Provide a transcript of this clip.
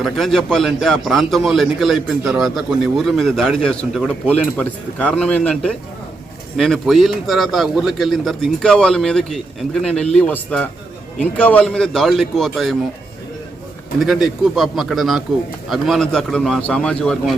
రకంగా చెప్పాలంటే ఆ ప్రాంతం వాళ్ళు ఎన్నికలు అయిపోయిన తర్వాత కొన్ని ఊర్ల మీద దాడి చేస్తుంటే కూడా పోలేని పరిస్థితి. కారణం ఏంటంటే నేను పోయిన తర్వాత ఆ ఊర్లోకి వెళ్ళిన తర్వాత ఇంకా వాళ్ళ మీదకి, ఎందుకంటే నేను వెళ్ళి వస్తా, ఇంకా వాళ్ళ మీద దాడులు ఎక్కువ అవుతాయేమో, ఎందుకంటే ఎక్కువ పాపం అక్కడ నాకు అభిమానంతో అక్కడ నా సామాజిక వర్గం.